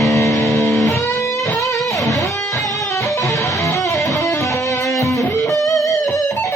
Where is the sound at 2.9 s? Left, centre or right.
Left.